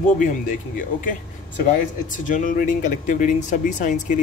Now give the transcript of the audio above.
वो भी हम देखेंगे। Okay, so guys, it's general reading, collective reading, सभी साइंस के लिए।